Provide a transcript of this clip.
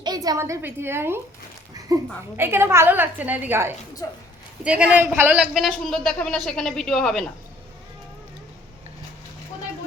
এই যে আমাদের পৃথিবী রানী, এখানে ভালো লাগছে না, এদিকে আয়। যেখানে ভালো লাগবে না, সুন্দর দেখাবে না, সেখানে ভিডিও হবে না।